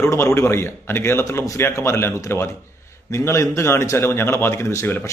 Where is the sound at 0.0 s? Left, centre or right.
Left.